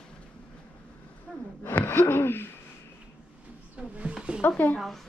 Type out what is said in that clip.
Okay.